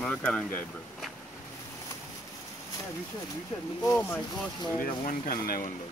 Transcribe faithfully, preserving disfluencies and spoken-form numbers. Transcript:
Not a cannon guy, bro. Yeah, Richard, Richard. Oh my gosh, man. We have one cannon, I wonder.